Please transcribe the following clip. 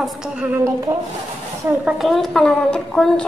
First ஹேண்டுக்கு. So இப்போ cleans பண்ணது வந்து கொஞ்சம்.